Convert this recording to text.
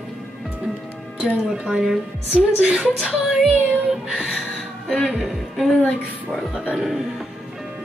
Doing lip liner. Someone said, how tall are you? I'm only like 4'11".